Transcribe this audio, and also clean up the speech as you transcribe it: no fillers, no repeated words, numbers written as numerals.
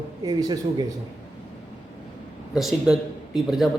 એ વિશે શું કહેશો? રસિકભાઈ ટી પ્રજાપતિ.